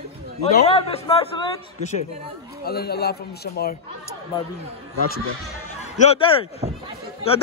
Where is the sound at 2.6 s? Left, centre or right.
Left.